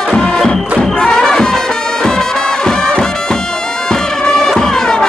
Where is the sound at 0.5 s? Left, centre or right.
Centre.